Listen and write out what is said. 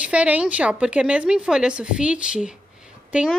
Diferente, ó, porque mesmo em folha sulfite, tem um